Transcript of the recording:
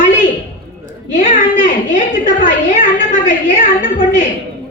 வழி. ஏன் அண்ணன், ஏன் சித்தப்பா, ஏன் அண்ணன் மகன், ஏன் அண்ணன் பொண்ணு?